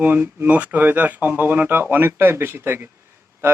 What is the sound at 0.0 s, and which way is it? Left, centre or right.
A man's voice, right.